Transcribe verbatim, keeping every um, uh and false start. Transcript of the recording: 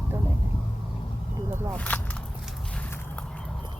ก็เลย ดูรอบๆ